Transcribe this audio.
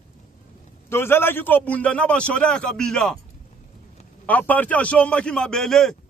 Tozalaki kobunda na basoda ya Kabila. À partir asombaki mabele.